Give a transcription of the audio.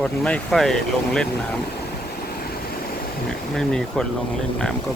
คนไม่ค่อยลงเล่นน้ำ ไม่มีคนลงเล่นน้ำก็